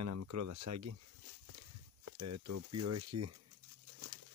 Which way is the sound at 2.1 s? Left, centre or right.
Right.